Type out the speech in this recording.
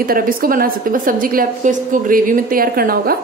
की तरह इसको बना सकते हैं। बस सब्जी के लिए आपको इसको ग्रेवी में तैयार करना होगा।